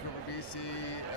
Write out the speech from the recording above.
Cooper BC.